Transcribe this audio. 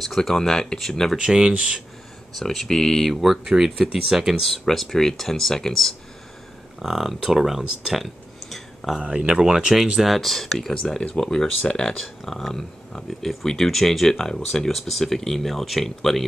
Just click on that. It should never change. So it should be work period 50 seconds, rest period 10 seconds, total rounds 10. You never want to change that because that is what we are set at. If we do change it, I will send you a specific email letting you